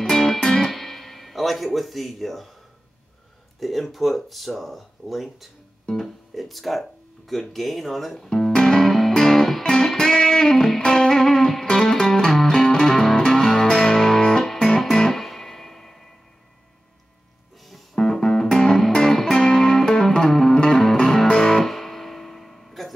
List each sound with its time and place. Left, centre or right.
0.1 s music: centre
0.7 s music: centre
3.5 s speech: centre
8.3 s music: centre
17.6 s music: centre